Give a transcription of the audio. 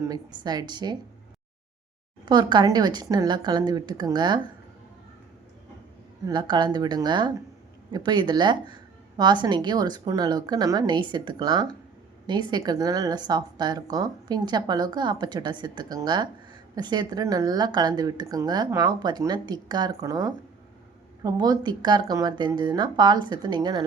Mix ஆகிடுச்சு. இப்போ ஒரு கரண்டி வச்சுட்டு நல்லா கலந்து விட்டுக்குங்க. நல்லா கலந்து விடுங்க. இப்போ இதில் வாசனைக்கு ஒரு ஸ்பூன் அளவுக்கு நம்ம நெய் சேர்த்துக்கலாம். நெய் சேர்க்கறதுனால நல்லா சாஃப்டாக இருக்கும். பிஞ்சாப் அளவுக்கு ஆப்பச்சோட்டா சேர்த்துக்கோங்க. இப்போ சேர்த்துட்டு நல்லா கலந்து விட்டுக்குங்க. மாவு பார்த்திங்கன்னா திக்காக இருக்கணும். ரொம்பவும் திக்காக இருக்க மாதிரி தெரிஞ்சதுன்னா பால் சேர்த்து நீங்கள் நல்லா.